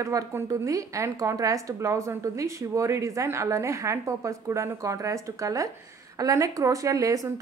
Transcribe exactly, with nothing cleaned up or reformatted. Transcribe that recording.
Work ఉంటుంది and contrast blouse ఉంటుంది. Shibori design, అలానే హ్యాండ్ పర్పస్ కూడాను కాంట్రాస్ట్ కలర్, అలానే క్రోషియా లేస్ ఉంటుంది.